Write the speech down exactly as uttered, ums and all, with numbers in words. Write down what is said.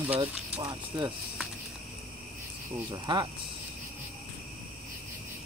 Bud, watch this. These coals are hot.